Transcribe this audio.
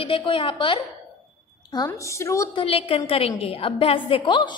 देखो यहाँ पर हम श्रुत लेखन करेंगे। अभ्यास देखो।